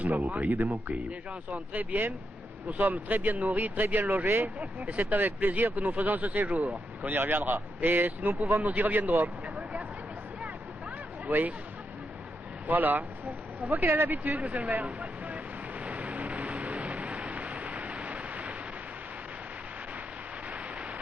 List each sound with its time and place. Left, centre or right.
0.0 s speech: right
4.6 s speech: right
7.2 s speech: right
7.8 s speech: right
11.3 s speech: right
12.6 s speech: right
14.3 s speech: right
14.8 s vehicle: right
20.5 s a sound: right